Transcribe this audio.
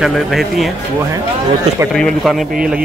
रहती हैं वो हैं, और कुछ पटरी वाली दुकानें पे ये लगी।